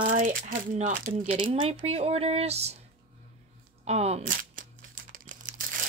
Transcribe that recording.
I have not been getting my pre-orders.